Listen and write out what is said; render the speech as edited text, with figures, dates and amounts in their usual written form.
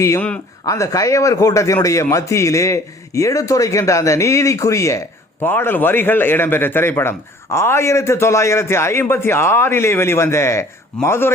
அந்த கயவர் கூட்டத்தினுடைய மத்தியிலே எடுத்துரைக்கின்ற அந்த நீதிக்குரிய பாடல் வரிகள் இடம்பெற்ற திரைப்படம் 1956 வெளிவந்த மதுரை.